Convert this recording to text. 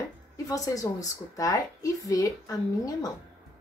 E vocês vão escutar e ver a minha mão.